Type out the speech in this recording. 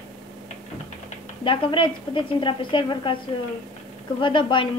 Dacă vreți, puteți intra pe server că vă dă bani.